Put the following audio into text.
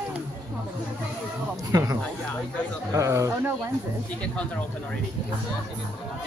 Uh-oh. Oh no, lenses. Ticket counter open already.